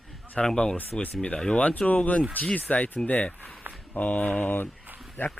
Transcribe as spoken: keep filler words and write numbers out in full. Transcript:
사랑방으로 쓰고 있습니다. 요 안쪽은 지지 사이트인데 어, 약간.